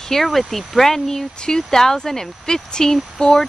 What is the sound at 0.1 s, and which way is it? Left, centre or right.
Speech, centre.